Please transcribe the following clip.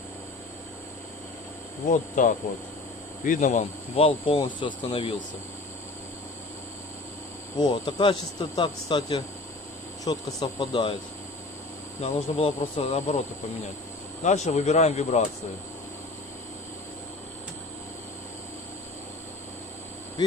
Вот так вот. Видно вам, вал полностью остановился. Вот, такая частота, кстати, четко совпадает. Да, нужно было просто обороты поменять. Дальше выбираем вибрацию.